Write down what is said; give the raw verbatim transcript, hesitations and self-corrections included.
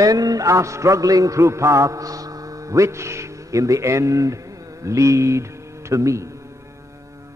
Men are struggling through paths which, in the end, lead to me.